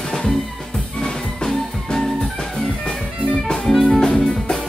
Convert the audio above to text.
(no speech)